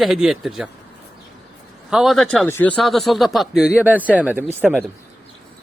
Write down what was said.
Hediye ettireceğim. Havada çalışıyor, sağda solda patlıyor diye ben sevmedim, istemedim.